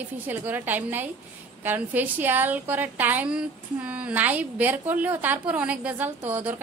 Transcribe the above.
Facial করার time নাই, কারণ ফেসিয়াল করার টাইম নাই বের করলেও তারপর অনেক ভেজাল, তো দরকার।